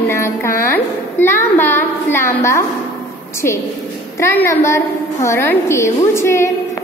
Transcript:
કાન લાંબા લાંબા છે. 3 નંબર, હરણ કેવું છે?